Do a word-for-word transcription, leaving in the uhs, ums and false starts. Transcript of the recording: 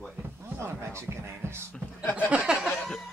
I want a Mexican anus.